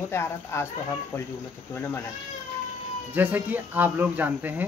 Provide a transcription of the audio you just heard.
आज तो हम कलयुग में तो क्यों न मनाए। जैसे कि आप लोग जानते हैं।